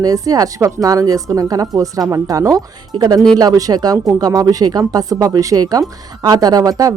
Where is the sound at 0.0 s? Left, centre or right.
Right.